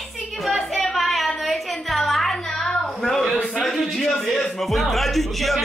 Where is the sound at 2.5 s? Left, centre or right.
Centre.